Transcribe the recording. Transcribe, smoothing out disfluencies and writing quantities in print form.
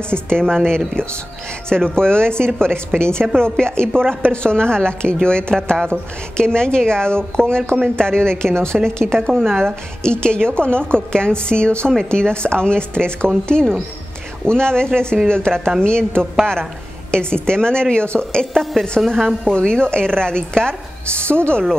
Sistema nervioso. Se lo puedo decir por experiencia propia y por las personas a las que yo he tratado, que me han llegado con el comentario de que no se les quita con nada y que yo conozco que han sido sometidas a un estrés continuo. Una vez recibido el tratamiento para el sistema nervioso, estas personas han podido erradicar su dolor.